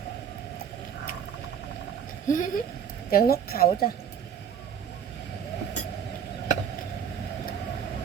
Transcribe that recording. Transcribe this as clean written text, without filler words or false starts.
เสียงนกเขาจ้ะ